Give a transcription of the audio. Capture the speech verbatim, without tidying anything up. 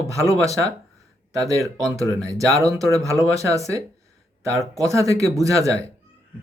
ভালোবাসা তাদের অন্তরে নাই। যার অন্তরে ভালোবাসা আছে তার কথা থেকে বোঝা যায়।